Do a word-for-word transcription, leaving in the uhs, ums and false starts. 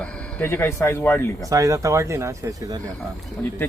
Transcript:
त्याची काही साईज वाढली का? साईज आता वाढली ना, अशी अशी झाली आता आमची. म्हणजे.